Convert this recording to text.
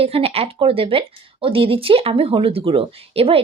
এখানে অ্যাড করে দেবেন। ও দিয়ে দিচ্ছি আমি হলুদ গুঁড়ো। এবার।